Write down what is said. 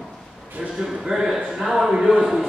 There's two. Very good. So now what we do is we